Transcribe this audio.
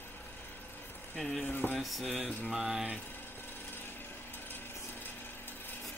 And this is my